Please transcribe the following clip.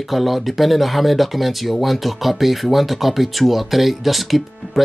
Color, depending on how many documents you want to copy. If you want to copy 2 or 3, just keep